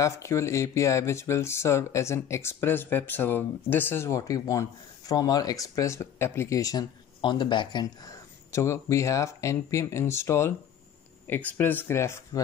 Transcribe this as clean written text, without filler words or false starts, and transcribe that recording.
GraphQL API, which will serve as an Express web server. This is what we want from our Express application on the backend. So we have npm install express-graphql.